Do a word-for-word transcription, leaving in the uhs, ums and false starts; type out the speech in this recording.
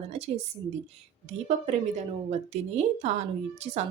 చేసింది. దీపప్రమిదను వత్తిని తాను ఇచ్చి.